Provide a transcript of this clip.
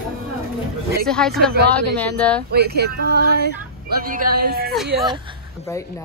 Say hi to the vlog, Amanda. Wait, okay, bye. Love you guys. See ya. Right now.